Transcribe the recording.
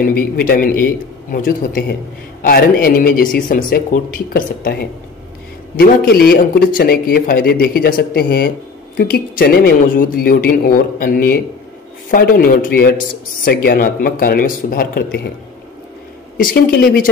B, vitamin A मौजूद होते हैं। आयरन एनीमिया जैसी समस्या को ठीक कर सकता है। दिमाग के लिए अंकुरित चने के फायदे देखे जा सकते हैं, क्योंकि चने में मौजूद ल्यूटिन और अन्य फाइटोन्यूट्रिएंट्स संज्ञानात्मक कार्य में सुधार करते हैं। स्किन के लिए भी।